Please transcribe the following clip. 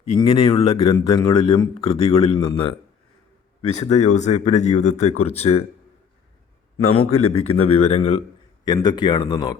ഇങ്ങനെയുള്ള ഗ്രന്ഥങ്ങളിലും കൃതികളിൽ നിന്ന് വിശുദ്ധ യൗസേപ്പിന്റെ ജീവിതത്തെക്കുറിച്ച് നമുക്ക് ലഭിക്കുന്ന വിവരങ്ങൾ എന്തൊക്കെയാണെന്ന് നോക്കാം.